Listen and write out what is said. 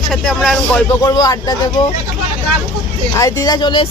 সাথে আমরা গল্প করবো, আড্ডা দেবো। আর দিদা চলে।